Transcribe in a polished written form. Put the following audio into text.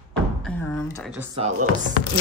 And I just saw a little